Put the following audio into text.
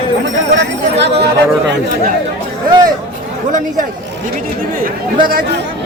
12টা হয়েছে।